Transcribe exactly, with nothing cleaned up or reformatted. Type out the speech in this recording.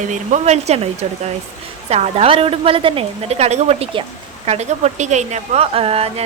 വരുമ്പോൾ വെളിച്ചെണ്ണ ഒഴിച്ച് കൊടുക്കുക ഗൈസ്. സാധാ വറവിടും പോലെ തന്നെ. എന്നിട്ട് കടുക് പൊട്ടിക്കുക. കടുക് പൊട്ടി കഴിഞ്ഞപ്പോൾ ഞാൻ.